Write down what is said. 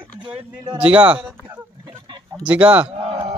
Jiga. Jiga.